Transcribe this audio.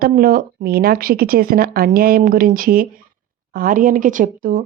గతంలో మీనాక్షికి చేసిన అన్యాయం గురించి ఆర్యన్కి చెప్తూ.